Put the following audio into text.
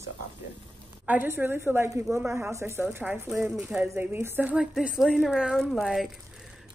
So often. I just really feel like people in my house are so trifling because they leave stuff like this laying around. Like,